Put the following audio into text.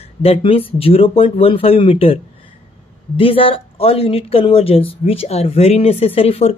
That means 0.15 meter. These are all unit conversions which are very necessary for